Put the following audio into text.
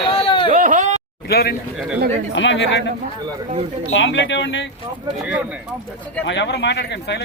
ఇలా రండి అమ్మా, మీరు రండి. పాంప్లెట్ ఇవ్వండి. ఎవరు మాట్లాడకండి, సైలెంట్.